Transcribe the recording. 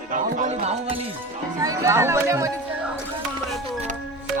Baahubali, Baahubali.